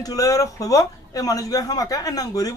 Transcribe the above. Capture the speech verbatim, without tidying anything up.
তুলে হইব এই মানুষগুলো হামাকা এনাং গরিব।